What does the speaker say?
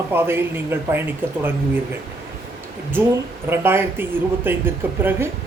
பாதையில் நீங்கள் பயணிக்க தொடங்குவீர்கள். ஜூன் 2025ற்கு பிறகு.